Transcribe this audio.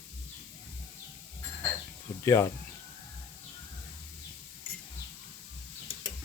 สุดยอด